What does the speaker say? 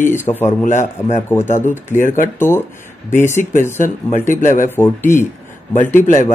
इसका फॉर्मूला मैं आपको बता दूं क्लियर कट, तो basic pension multiply by 40 multiply.